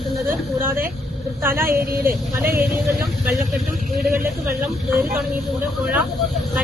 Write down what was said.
കൂടാതെ തൃത്താല ഏരിയയിലെ പല ഏരിയകളിലും വെള്ളക്കെട്ടും വീടുകളിലേക്ക് വെള്ളം കയറി തുടങ്ങിയിട്ടുണ്ട്. പുഴ.